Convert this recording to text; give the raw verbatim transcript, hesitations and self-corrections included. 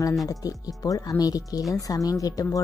നടത്തി. ഇപ്പോൾ അമേരിക്കയിലും സമയം കിട്ടുമ്പോൾ.